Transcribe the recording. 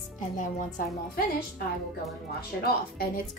And then once I'm all finished, I will go and wash it off. And it's